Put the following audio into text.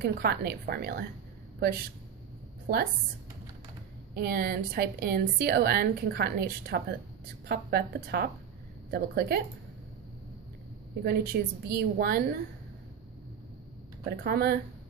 Concatenate formula. Push plus and type in CON, concatenate should pop up at the top. Double click it. You're going to choose B1, put a comma,